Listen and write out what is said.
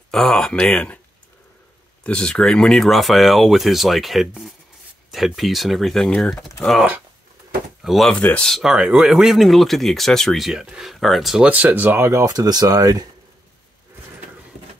Oh, man. This is great. And we need Raphael with his, like, headpiece and everything here. Oh, I love this. All right, we haven't even looked at the accessories yet. All right, so let's set Zog off to the side.